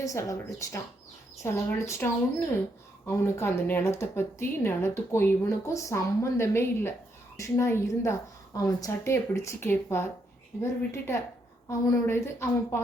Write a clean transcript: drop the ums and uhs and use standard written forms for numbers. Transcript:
செலவழிச்சிட்டான். செலவழிச்சிட்டான். ஒன்று, அவனுக்கு அந்த நிலத்தை பற்றி, நிலத்துக்கும் இவனுக்கும் சம்மந்தமே இல்லை. மனுஷனாக இருந்தா அவன் சட்டையை பிடிச்சி கேட்பார். இவர் விட்டுட்டார். அவனோட இது அவன்.